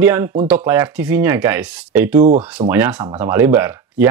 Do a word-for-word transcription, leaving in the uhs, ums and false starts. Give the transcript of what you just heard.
Kemudian untuk layar T V-nya guys, yaitu semuanya sama-sama lebar.